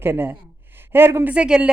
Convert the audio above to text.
Her gün bize gelirler.